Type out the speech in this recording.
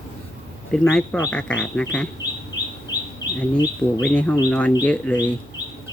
เป็นไม้ฟอกอากาศนะคะ อันนี้ปลูกไว้ในห้องนอนเยอะเลย